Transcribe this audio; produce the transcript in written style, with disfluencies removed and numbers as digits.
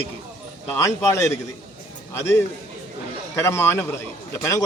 இந்த ஆண் பாலை இருக்குது, அது ஒரு தரமான விறகு. இந்த.